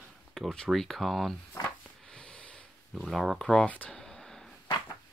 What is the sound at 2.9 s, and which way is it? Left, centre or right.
Speech, centre.